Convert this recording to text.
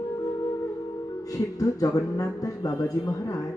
সিদ্ধ জগন্নাথ দাস বাবাজি মহারাজ।